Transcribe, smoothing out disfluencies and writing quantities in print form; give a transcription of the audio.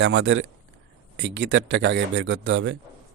আমাদের এই গিটারটাকে আগে বের করতে হবে।